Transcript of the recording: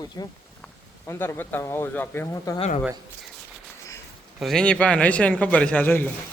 છું અંદર બતાવો. આવો જો, આ ભેહું તો હે ને ભાઈ, તો જેની પાસે હશે એને ખબર છે. આ જોઈ લો.